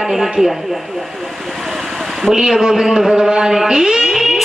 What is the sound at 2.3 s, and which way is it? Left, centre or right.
Speech, centre.